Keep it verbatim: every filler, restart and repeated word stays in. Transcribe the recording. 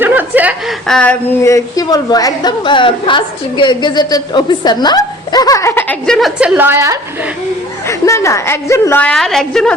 হচ্ছে আম, কি বলবো, একদম first gazetted officer না, একজন হচ্ছে লয়ার, না না একজন লয়ার, একজন।